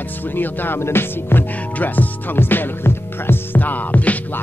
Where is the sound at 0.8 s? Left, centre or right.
Left.